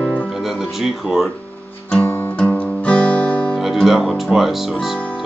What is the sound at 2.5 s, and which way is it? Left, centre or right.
Guitar, left.